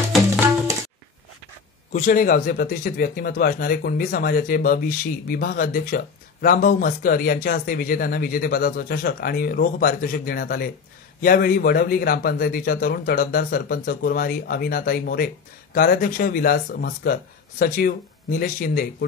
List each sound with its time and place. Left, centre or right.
0.1 s music: centre
1.9 s speech: left